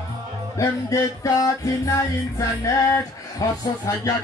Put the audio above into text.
Them get caught in the internet of society.